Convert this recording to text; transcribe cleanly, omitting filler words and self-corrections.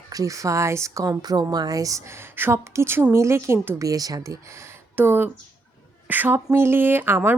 Sacrifice, compromise সব কিছু মিলে কিন্তু বিয়ে শাদী। তো সব মিলিয়ে আমার।